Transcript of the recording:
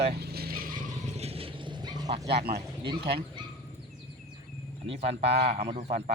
ย ปักยากหน่อย ลิ้นแข็ง อันนี้ฟันปลาเอามาดูฟันปลา